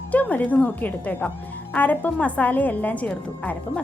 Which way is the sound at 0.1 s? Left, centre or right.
Left.